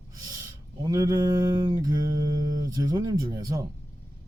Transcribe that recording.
오늘은 제 손님 중에서